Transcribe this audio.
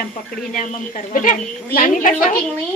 આમ પકડીને આમ આમ કરવાનું. Lean, you're looking lean.